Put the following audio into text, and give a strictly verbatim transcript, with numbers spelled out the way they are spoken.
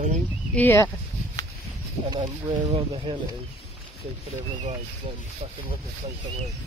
I mean? Yeah. And then where all the hill is, they put it with ice, and then fucking rip the place away.